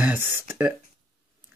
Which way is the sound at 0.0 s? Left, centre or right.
Right.